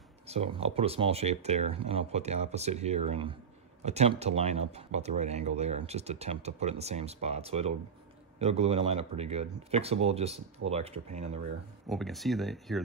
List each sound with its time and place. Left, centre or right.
0.3 s speech: centre
11.9 s speech: centre